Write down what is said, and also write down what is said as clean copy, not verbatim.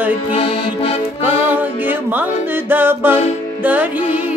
Sakyti, ką gi man dabar daryti.